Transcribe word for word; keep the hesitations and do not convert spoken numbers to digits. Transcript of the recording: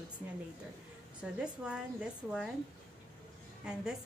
Nyo later. So, this one, this one, and this.